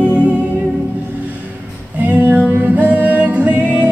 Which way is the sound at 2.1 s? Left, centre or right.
Right.